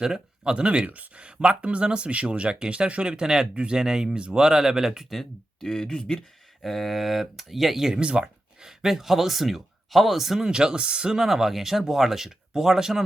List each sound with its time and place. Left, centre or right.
0.0 s speech: centre
5.1 s speech: centre
6.6 s speech: centre